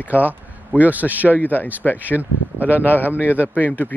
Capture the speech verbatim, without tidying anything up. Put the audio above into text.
Car. We also show you that inspection. I don't know how many other B M W